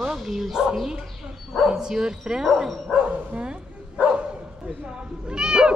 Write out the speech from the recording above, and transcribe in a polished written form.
You see, it's your friend. Huh?